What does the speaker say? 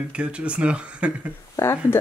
Catch us now. What happened to